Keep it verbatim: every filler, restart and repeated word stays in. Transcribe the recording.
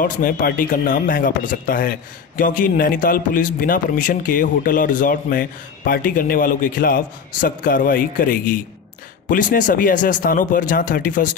में पार्टी करना महंगा पड़ सकता है, क्योंकि नैनीताल पुलिस बिना परमिशन के होटल और रिजॉर्ट में पार्टी करने वालों के खिलाफ सख्त कार्रवाई करेगी। पुलिस ने सभी ऐसे स्थानों पर जहां थर्टी फर्स्ट।